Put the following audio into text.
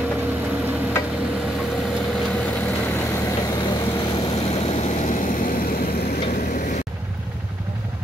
(no speech)